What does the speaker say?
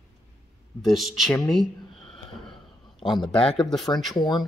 This chimney on the back of the French horn.